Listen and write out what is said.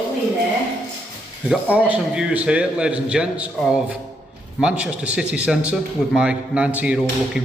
We've got awesome views here, ladies and gents, of Manchester City Centre with my 90-year-old looking